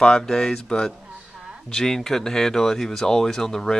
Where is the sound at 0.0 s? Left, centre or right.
Centre.